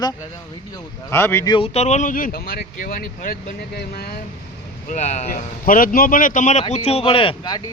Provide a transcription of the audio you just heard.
એટલે તમે વિડીયો ઉતારો. હા, વિડીયો ઉતારવાનો જ હોય ને. તમારે કહેવાની ફરજ બને કે એમાં ઓલા ફરજ ન બને, તમારે પૂછવું પડે. ગાડી.